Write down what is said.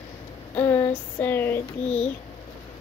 So the